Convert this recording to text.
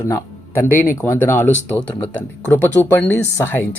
తండ్రి, నీకు వందనాలు, స్తోత్రములు తండ్రి. కృప చూపండి, సహాయం.